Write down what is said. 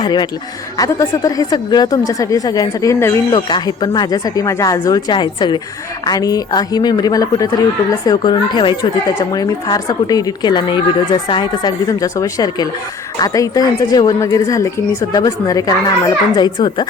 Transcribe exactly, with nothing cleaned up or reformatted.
भारी वाटलं. आता तसं तर हे सगळं तुमच्यासाठी, सगळ्यांसाठी, हे नवीन लोक आहेत, पण माझ्यासाठी माझ्या आजोळचे आहेत सगळे. आणि अ, ही मेमरी मला कुठेतरी यूट्यूबला सेव्ह करून ठेवायची होती, त्याच्यामुळे मी फारसा कुठे एडिट केला नाही. व्हिडिओ जसा आहे तसा अगदी तुमच्यासोबत शेअर केला. आता इथं ह्यांचं जेवण वगैरे झालं की मी सुद्धा बसणार आहे, कारण आम्हाला पण जायचं होतं.